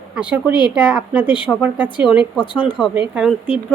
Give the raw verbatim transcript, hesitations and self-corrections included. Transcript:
আশা করি এটা আপনাদের সবার কাছে অনেক পছন্দ হবে, কারণ তীব্র।